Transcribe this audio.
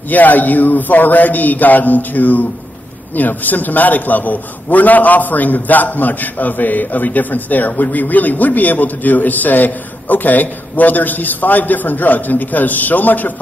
Yeah, you've already gotten to, symptomatic level. We're not offering that much of a difference there. What we really would be able to do is say, okay, well, there's these 5 different drugs, and because so much of